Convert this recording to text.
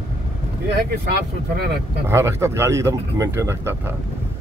ये है कि साफ सुथरा रखता था। हाँ रखता था, गाड़ी एकदम मेंटेन रखता था।